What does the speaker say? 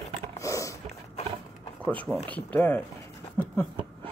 Of course, we're going to keep that.